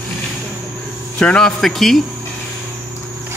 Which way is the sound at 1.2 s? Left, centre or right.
Centre.